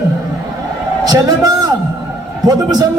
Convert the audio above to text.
చెల్లెమ్మా, పొదుపు సంఘం.